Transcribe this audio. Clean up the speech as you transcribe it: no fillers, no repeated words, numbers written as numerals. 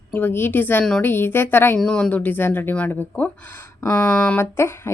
ಇವಾಗ ಈ ಡಿಸೈನ್ ನೋಡಿ, ಇದೇ ಥರ ಇನ್ನೂ ಒಂದು ಡಿಸೈನ್ ರೆಡಿ ಮಾಡಬೇಕು. ಮತ್ತು.